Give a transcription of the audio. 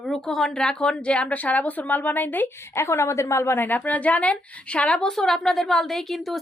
রুক্ষ হন, রাগ হন যে আমরা সারা বছর মাল বানাই দেই, এখন আমাদের মাল বানাই না। আপনারা জানেন সারা বছর আপনাদের মাল দেই, কিন্তু